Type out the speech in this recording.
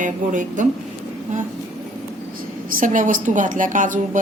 गोड एकदम. सगळ्या वस्तू घातल्या, काजू.